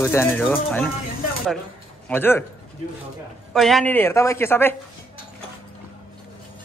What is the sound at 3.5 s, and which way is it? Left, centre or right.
A woman's voice, centre.